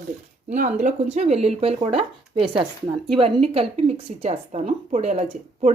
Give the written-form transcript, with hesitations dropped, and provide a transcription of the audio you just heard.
ఇంకా అందులో కొంచెం వెల్లుల్లిపాయలు కూడా వేసేస్తున్నాను. ఇవన్నీ కలిపి మిక్సీ చేస్తాను. పొడి ఎలా పొడి.